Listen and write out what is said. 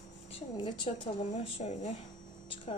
Şimdi çatalımı şöyle çıkar.